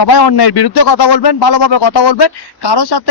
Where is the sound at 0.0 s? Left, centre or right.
Left.